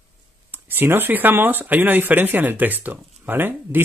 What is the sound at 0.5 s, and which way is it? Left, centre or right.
Speech, right.